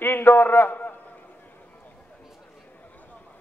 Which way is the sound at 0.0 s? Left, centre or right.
Left.